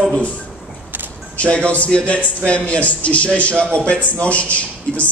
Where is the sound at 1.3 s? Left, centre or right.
Left.